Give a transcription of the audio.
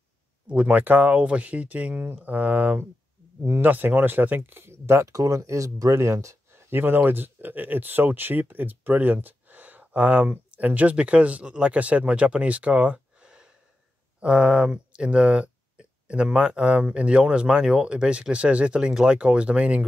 With my car overheating, nothing. Honestly, I think that coolant is brilliant. Even though it's so cheap, it's brilliant. And just because, like I said, my Japanese car, in the owner's manual, it basically says ethylene glycol is the main